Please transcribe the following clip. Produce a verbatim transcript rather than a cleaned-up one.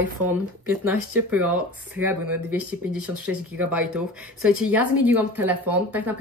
iPhone piętnaście Pro srebrny, dwieście pięćdziesiąt sześć gigabajtów. Słuchajcie, ja zmieniłam telefon tak naprawdę.